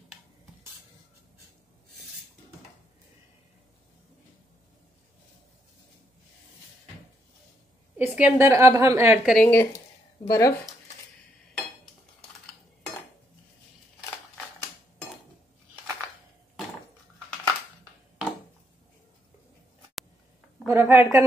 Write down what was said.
इसके अंदर अब हम ऐड करेंगे बर्फ़। बर्फ़ ऐड करने।